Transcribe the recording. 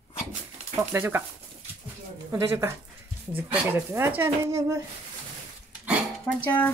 お、大丈夫か。お、大丈夫か。ずっかけちゃって。あーちゃん大丈夫。ワンちゃん。